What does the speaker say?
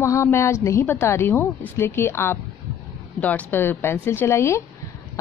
वहाँ मैं आज नहीं बता रही हूँ, इसलिए कि आप डॉट्स पर पेंसिल चलाइए।